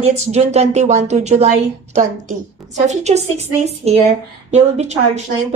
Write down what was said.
It's June 21 to July 20. So if you choose 6 days here, you will be charged 9.